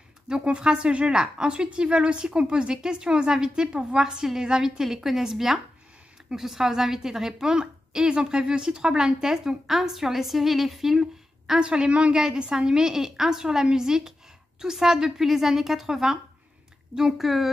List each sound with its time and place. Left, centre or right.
0.3 s a woman's voice: right
11.6 s a woman's voice: right; by 17.5 s centre